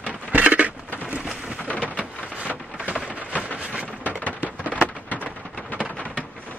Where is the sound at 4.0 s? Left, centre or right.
Left.